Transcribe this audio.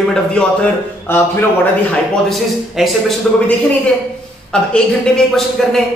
Of the author, you know what are the hypothesis, ऐसे question तो कभी देखे नहीं थे। अब एक घंटे में एक क्वेश्चन करने।